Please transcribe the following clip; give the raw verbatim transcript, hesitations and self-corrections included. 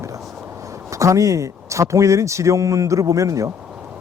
북한이 자통이 내린 지령문들을 보면은요.